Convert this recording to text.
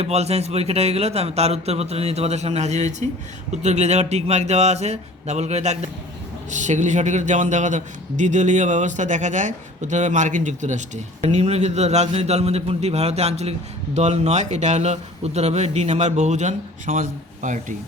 Pol science পরীক্ষাটা হয়ে গেলো, তো আমি তার উত্তরপত্র নিয়ে তোমাদের সামনে হাজির হয়েছি। উত্তরগুলি দেখো, টিক মার্ক দেওয়া আছে, ডাবল করে দাগ, সেগুলি সঠিক। যেমন দেখো, দ্বিদলীয় ব্যবস্থা দেখা যায়, উত্তর হবে মার্কিন যুক্তরাষ্ট্রে। নিম্নলিখিত রাজনৈতিক দলের মধ্যে কোনটি ভারতের আঞ্চলিক দল নয়? এটা হলো উত্তর হবে ডি নাম্বার, বহুজন সমাজ পার্টি।